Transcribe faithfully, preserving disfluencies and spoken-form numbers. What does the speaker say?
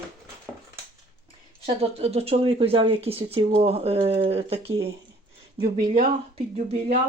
Ще до, до чоловіка взяв якісь оці во, е, такі дюбіля, під дюбіля.